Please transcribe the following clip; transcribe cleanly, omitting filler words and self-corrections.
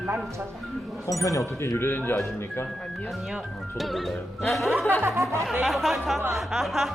송편이 어떻게 유래된지 아십니까? 아니요. 저도 몰라요.